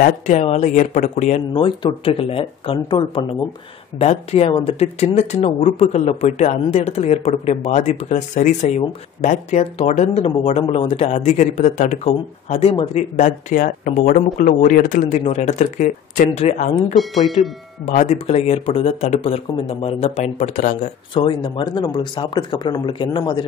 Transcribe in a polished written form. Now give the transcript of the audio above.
பாக்டீரியாவால் ஏற்படக்கூடிய நோய் தொற்றுகளை கண்ட்ரோல் பண்ணவும், பாக்டீரியா வந்துட்டு சின்ன சின்ன உறுப்புகளில் போயிட்டு அந்த இடத்துல ஏற்படக்கூடிய பாதிப்புகளை சரி செய்யவும், பாக்டீரியா தொடர்ந்து நம்ம உடம்புல வந்துட்டு அதிகரிப்பதை தடுக்கவும், அதே மாதிரி பாக்டீரியா நம்ம உடம்புக்குள்ள ஒரு இடத்துல இருந்து இன்னொரு இடத்திற்கு சென்று அங்கே போயிட்டு பாதிப்புகளை ஏற்படுவதை தடுப்பதற்கும் இந்த மருந்தை பயன்படுத்துகிறாங்க. ஸோ இந்த மருந்து நம்மளுக்கு சாப்பிட்டதுக்கப்புறம் நம்மளுக்கு என்ன மாதிரி